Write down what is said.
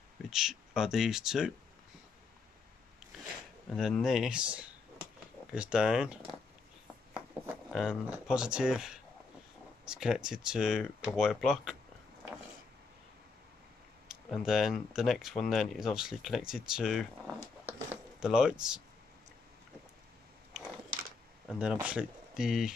which are these two, and then this goes down, and positive is connected to a wire block, and then the next one then is obviously connected to the lights, and then obviously the